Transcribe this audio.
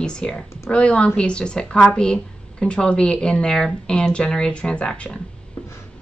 Here. Really long piece, just hit copy, Control V in there, and generate a transaction.